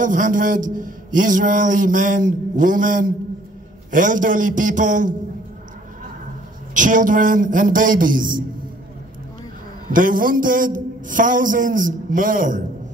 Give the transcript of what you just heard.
1,200 Israeli men, women, elderly people, children and babies. They wounded thousands more.